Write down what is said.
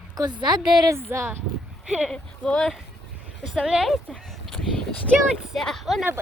Коза дереза. Во, представляєте? І ще оця, вона.